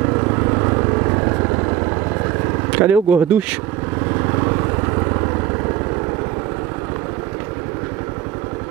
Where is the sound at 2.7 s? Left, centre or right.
Centre.